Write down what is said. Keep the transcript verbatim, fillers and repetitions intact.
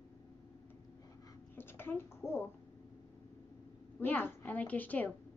It's kind of cool. We just, Yeah, I like yours too.